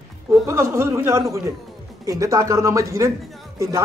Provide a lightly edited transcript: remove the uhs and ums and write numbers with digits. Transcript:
O be ga so du kunya du kunye. Inda ta karona majiginen. Inda.